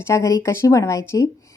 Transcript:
घरच्या घरी कशी बनवायची.